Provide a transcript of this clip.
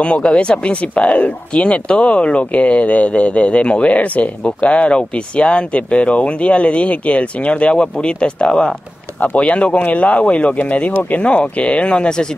Como cabeza principal tiene todo lo que de moverse, buscar auspiciante, pero un día le dije que el señor de Agua Purita estaba apoyando con el agua y lo que me dijo que no, que él no necesitaba.